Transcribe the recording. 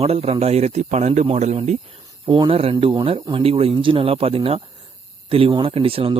Model 2012 model வண்டி. Owner ரெண்டு owner. வண்டியோட இன்ஜின் எல்லாம் பார்த்தீங்கன்னா தெளிவான கண்டிஷனில் வந்து.